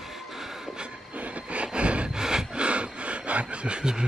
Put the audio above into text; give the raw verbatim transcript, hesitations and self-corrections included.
Ai, meu Deus, que